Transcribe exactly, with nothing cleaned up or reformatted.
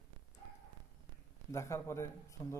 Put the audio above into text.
দেখার পরে সুন্দর।